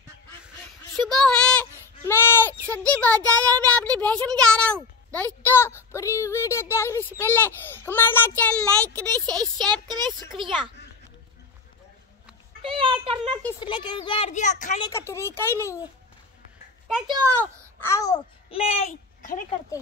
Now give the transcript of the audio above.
सुबह है, मैं सब्जी बहुत जा रहा हूँ, मैं अपनी भैंस में जा रहा हूँ। दोस्तों पूरी वीडियो देखने से पहले हमारा चैनल लाइक करें, शेयर करें, शुक्रिया। तो यार करना किसने के गाड़ दिया, खाने का तरीका ही नहीं है। चाचू आओ मैं खड़े करते हैं।